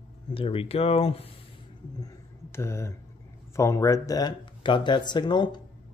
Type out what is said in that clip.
There we go. The phone read that, got that signal.